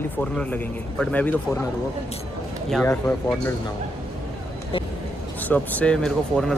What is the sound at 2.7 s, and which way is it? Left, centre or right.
Speech, centre.